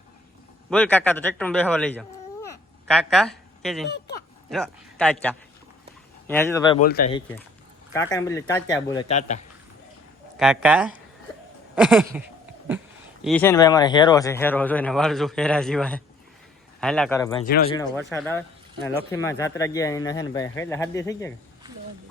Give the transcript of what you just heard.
બોલ કાકા, તો ટ્રેક્ટરમાં બેસવા લઈ જાઓ. કાકા કે છે જો ચાચા. અહીંયાથી તો ભાઈ બોલતા શીખે. કાકાને બદલે ચાચા બોલે, ચાચા કાકા. એ છે ને ભાઈ અમારે હેરો છે, હેરો છે ને વાળ જો હેરા જેવા હાલા કરે ભાઈ. ઝીણો ઝીણો વરસાદ આવે અને લખીમાં જાત્રા ગયા એને છે ને ભાઈ, એટલે હાદી થઈ ગયા કે?